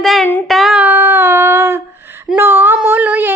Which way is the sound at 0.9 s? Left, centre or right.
Right.